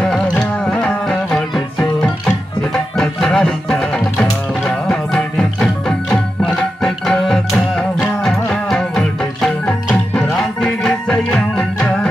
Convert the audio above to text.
ಚಿತ್ತ ಭ್ರಷ್ಟ ಭಾವ ಬಿಡಿಸು, ಮತ್ತೆ ಕ್ರೋಧವ ಒಡಿಸು, ಭ್ರಾಂತಿ ವಿಷಯಂತ.